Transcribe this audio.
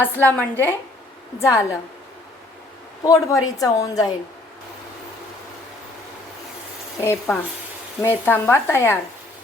असला म्हणजे झालं, पोटभरीचं होऊन जाईल. हे पहा, मेथांबा तयार.